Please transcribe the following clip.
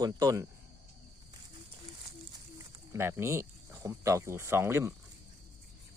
คนต้น แบบนี้ผมตอกอยู่2 ลิ่ม